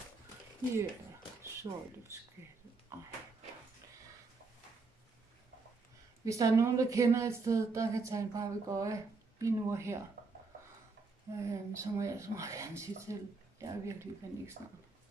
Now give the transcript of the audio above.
Ja, så lidt skat. Ej. Hvis der er nogen, der kender et sted, der kan tage en papegøje lige nu og her, så må jeg altså meget gerne sige til. Jeg er virkelig i panik snart.